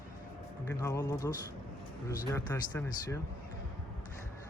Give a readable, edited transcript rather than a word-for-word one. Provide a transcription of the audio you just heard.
Bugün hava lodos. Rüzgar tersten esiyor.